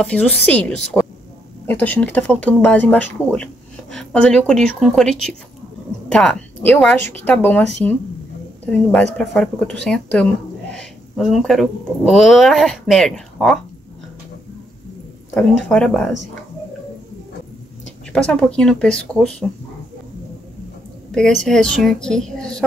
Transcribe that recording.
Fiz os cílios. Eu tô achando que tá faltando base embaixo do olho. Mas ali eu corrijo com coretivo. Tá, eu acho que tá bom assim. Tá vindo base pra fora porque eu tô sem a tama. Mas eu não quero... Merda, ó. Tá vindo fora a base. Deixa eu passar um pouquinho no pescoço. Pegar esse restinho aqui, só.